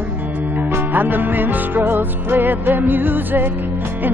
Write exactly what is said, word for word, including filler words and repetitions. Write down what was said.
And the minstrels played their music.